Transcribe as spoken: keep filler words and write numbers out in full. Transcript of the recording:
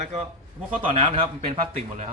แล้วก็พวกข้อต่อน้ำนะครับมันเป็นพลาสติกหมดเลยครับ